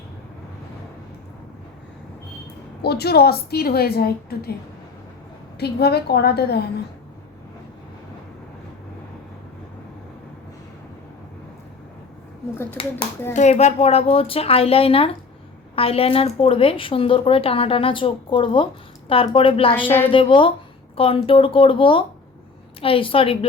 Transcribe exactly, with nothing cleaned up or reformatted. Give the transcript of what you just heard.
প্রচুর অস্থির হয়ে যায় একটুতে, ঠিকভাবে করাতে দেয় না। মুখের থেকে ঢুকে। তো এবার পড়াবো হচ্ছে আইলাইনার। আইলাইনার পড়বে, সুন্দর করে টানা টানা চোখ করব, তারপরে ব্লাশার দেব, কন্ট্যুর করব, এই সরি।